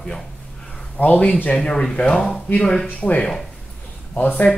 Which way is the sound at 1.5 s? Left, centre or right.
Centre.